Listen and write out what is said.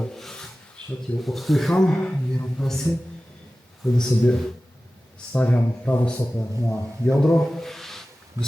Siad ją odpycham, wywieram presję. Wtedy sobie stawiam prawą stopę na biodro.